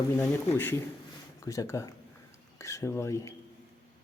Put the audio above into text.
Drabina nie kusi. Jakoś taka krzywa i.